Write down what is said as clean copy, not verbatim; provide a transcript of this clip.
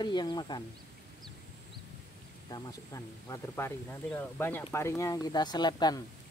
Yang makan. Kita masukkan water pari. Nanti kalau banyak parinya kita selebkan.